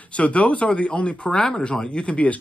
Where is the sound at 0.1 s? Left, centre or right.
Left.